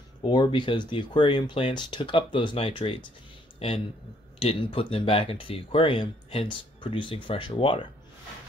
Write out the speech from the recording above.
Or because the aquarium plants took up those nitrates and didn't put them back into the aquarium, hence producing fresher water.